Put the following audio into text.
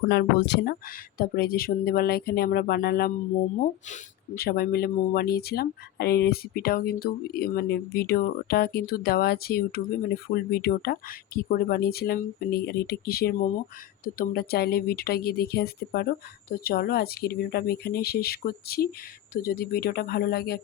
আর বলছে না। তারপরে এই যে সন্ধেবেলা এখানে আমরা বানালাম মোমো, সবাই মিলে মোমো বানিয়েছিলাম। আর এই রেসিপিটাও কিন্তু মানে ভিডিওটা কিন্তু দেওয়া আছে ইউটিউবে, মানে ফুল ভিডিওটা কী করে বানিয়েছিলাম, মানে আর এটা কিসের মোমো, তো তোমরা চাইলে ভিডিওটা গিয়ে দেখে আসতে পারো। তো চলো আজকের ভিডিওটা আমি এখানেই শেষ করছি। তো যদি ভিডিওটা ভালো লাগে।